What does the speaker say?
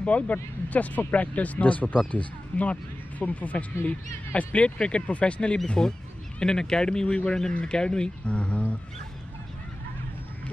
Ball, but just for practice, not Just for practice. Not for professionally. I've played cricket professionally before in an academy. We were in an academy.